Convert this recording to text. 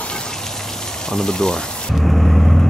Onto the door.